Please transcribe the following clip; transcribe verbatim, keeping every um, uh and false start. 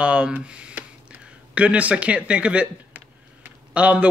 Um, goodness, I can't think of it. Um, the